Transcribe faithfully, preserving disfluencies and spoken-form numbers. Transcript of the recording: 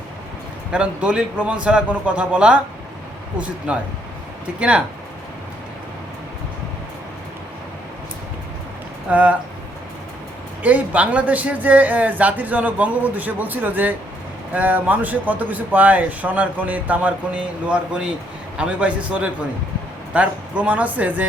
কারণ দলিল প্রমাণ ছাড়া কোনো কথা বলা উচিত নয়, ঠিক কি না? এই বাংলাদেশের যে জাতির জনক বঙ্গবন্ধু, সে বলছিল যে মানুষে কত কিছু পায়, সোনার খনি, তামার খনি, লোহার খনি, আমি পাইছি চোরের খনি। তার প্রমাণ আছে যে।